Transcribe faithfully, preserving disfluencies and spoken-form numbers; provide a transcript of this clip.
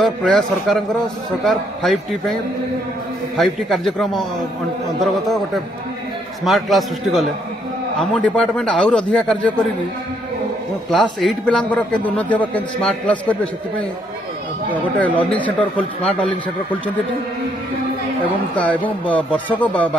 ପ୍ରୟାସ ସରକାରଙ୍କର। ସରକାର ଫାଇଭ୍ ଟି ପାଇଁ, ଫାଇଭ୍ ଟି କାର୍ଯ୍ୟକ୍ରମ ଅନ୍ତର୍ଗତ ଗୋଟେ ସ୍ମାର୍ଟ କ୍ଲାସ୍ ସୃଷ୍ଟି କଲେ। ଆମ ଡିପାର୍ଟମେଣ୍ଟ ଆହୁରି ଅଧିକା କାର୍ଯ୍ୟ କରିକି କ୍ଲାସ୍ ଏଇଟ୍ ପିଲାଙ୍କର କେମିତି ଉନ୍ନତି ହେବ, କେମିତି ସ୍ମାର୍ଟ କ୍ଲାସ୍ କରିବେ, ସେଥିପାଇଁ ଗୋଟେ ଲର୍ଣ୍ଣିଂ ସେଣ୍ଟର ଖୋଲି, smart learning centre ଖୋଲିଛନ୍ତି ଏଠି। ଏବଂ ଏବଂ ବର୍ଷକ।